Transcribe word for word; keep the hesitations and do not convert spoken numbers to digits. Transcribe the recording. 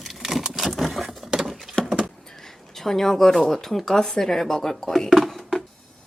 저녁으로 돈가스를 먹을 거예요.